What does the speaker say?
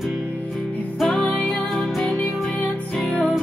If I am anywhere to your